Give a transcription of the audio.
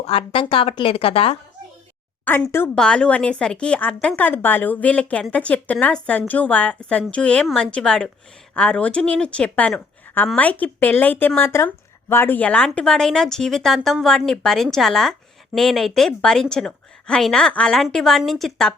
అర్థం కావట్లేదు కదా అంటూ బాలు అనేసరికి, అర్థం కాదు బాలు, వీళ్ళకి ఎంత చెప్తున్నా సంజు ఏం మంచివాడు. ఆ రోజు నేను చెప్పాను, అమ్మాయికి పెళ్ళైతే మాత్రం వాడు ఎలాంటి వాడైనా జీవితాంతం వాడిని భరించాలా? నేనైతే భరించను. అయినా అలాంటి వాడి నుంచి.